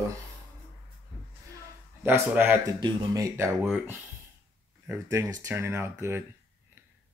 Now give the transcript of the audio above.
That's what I had to do to make that work. Everything is turning out good.